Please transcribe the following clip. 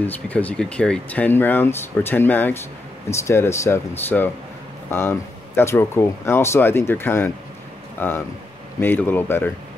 Is because you could carry 10 rounds or 10 mags instead of 7. So that's real cool. And also, I think they're kind of made a little better.